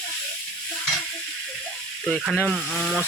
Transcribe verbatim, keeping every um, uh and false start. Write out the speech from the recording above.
তো এখানে।